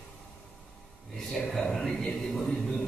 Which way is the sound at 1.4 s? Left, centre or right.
Centre.